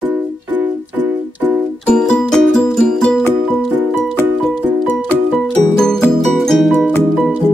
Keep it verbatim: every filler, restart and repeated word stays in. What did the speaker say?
(no speech)